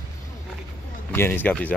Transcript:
Again, he's got these